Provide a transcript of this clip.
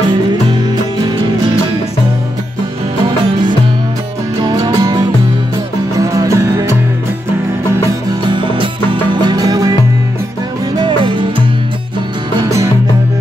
Don't let the sound of your own wheels run drive you crazy. We may win and we may lose, but we can never.